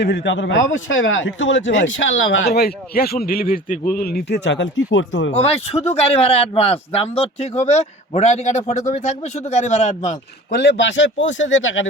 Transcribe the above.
Delivery আদর ভাই। অবশ্যই ভাই। ঠিক তো বলেছে ভাই। ইনশাআল্লাহ ভাই। আদর ভাই, ক্যাশ অন ডেলিভারিতে গরু নিতে চায় তাহলে কি করতে হবে? ও ভাই, শুধু গাড়ি ভাড়া অ্যাডভান্স, দাম দর ঠিক হবে, ভোটার আইডি কার্ডে ফটোকপি থাকবে, শুধু গাড়ি ভাড়া অ্যাডভান্স করলে বাসায় পৌঁছে দিয়ে টাকা।